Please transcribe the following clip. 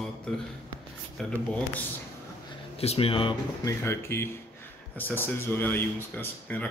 Letter box जिसमें आप अपने घर की एसेसरीज वगैरह यूज़ कर सकते हैं।